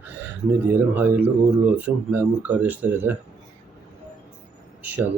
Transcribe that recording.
Ne diyelim, hayırlı uğurlu olsun memur kardeşlere de. İnşallah.